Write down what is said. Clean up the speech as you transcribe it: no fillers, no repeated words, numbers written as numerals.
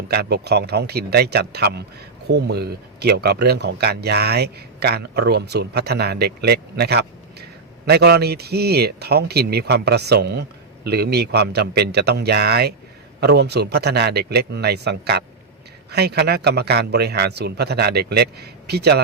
การปกครองท้องถิ่นได้จัดทำคู่มือเกี่ยวกับเรื่องของการย้ายการรวมศูนย์พัฒนาเด็กเล็กนะครับ ในกรณีที่ท้องถิ่นมีความประสงค์ หรือมีความจำเป็นจะต้องย้าย รวมศูนย์พัฒนาเด็กเล็กในสังกัด ให้คณะกรรมการบริหารศูนย์พัฒนาเด็กเล็ก พิจาร